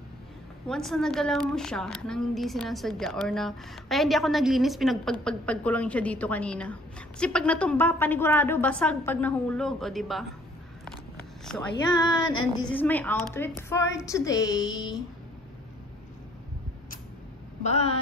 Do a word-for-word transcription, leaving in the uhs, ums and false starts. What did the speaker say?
Once na nagalaw mo siya nang hindi sinasadya or na, kaya hindi ako naglinis, pinagpagpagpag ko lang siya dito kanina. Kasi pag natumba, panigurado, basag pag nahulog, o diba? So, ayan. And this is my outfit for today. Bye!